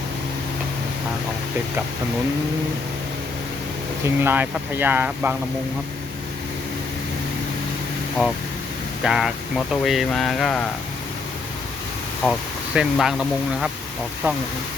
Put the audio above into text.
ทางออกติดกับถนน เชียงรายพัทยาครับบางละมุงครับ ออก จากมอเตอร์เวย์มาก็ ออกเส้นบางละมุงนะครับ ออกช่อง